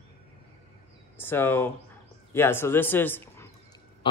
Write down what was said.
So, yeah, so this is